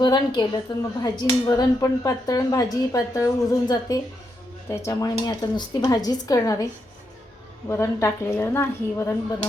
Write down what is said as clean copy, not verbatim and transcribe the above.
वरण केलं तर मग भाजी वरण पण पातळ, भाजी पातळ उरून जाते. त्याच्यामुळे मी आता नुसती भाजीच करणार आहे, वरण टाकलेलं नाही. वरण.